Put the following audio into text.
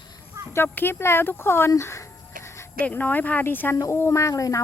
จบคลิปแล้วทุกคน เด็กน้อยพาดิฉันอู้มากเลยนะ